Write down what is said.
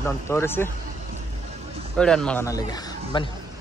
ಇದೊಂದು ತೋರಿಸಿ ವಿಡಿಯೋ ಮಾಡೋಣ ಅಲ್ಲಿಗೆ ಬನ್ನಿ.